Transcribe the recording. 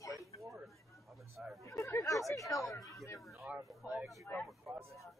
That was killer, man. They were An arm, a leg. You come across.